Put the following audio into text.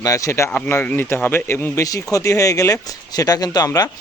সেটা আপনার নিতে হবে এবং বেশি ক্ষতি হয়ে গেলে সেটা কিন্তু আমরা